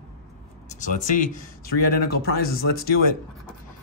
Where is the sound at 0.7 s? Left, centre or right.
Left.